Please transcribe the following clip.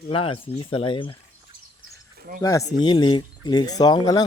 ราศีสไลด์ไหม ราศีหลีกสองกำลัง